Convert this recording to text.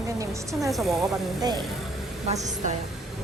선생님 추천해서 먹어봤는데 맛있어요.